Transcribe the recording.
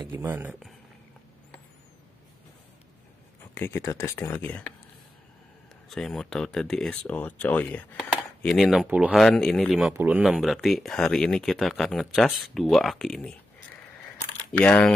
Gimana? Oke, kita testing lagi ya. Saya mau tahu tadi SOC. Oh iya. Ini 60-an, ini 56. Berarti hari ini kita akan ngecas dua aki ini. Yang